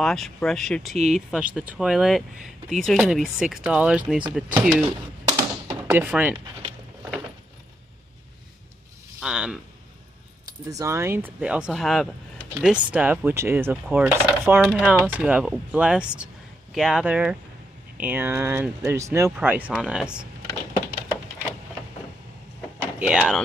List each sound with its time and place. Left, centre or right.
0.0 s mechanisms: centre
0.9 s speech: right
1.3 s mechanisms: centre
5.3 s tap: centre
9.2 s a sound: centre
10.7 s speech: centre
12.6 s mechanisms: centre
17.9 s speech: centre
19.7 s mechanisms: centre
22.9 s speech: centre